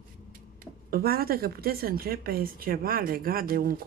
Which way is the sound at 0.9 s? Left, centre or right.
Right.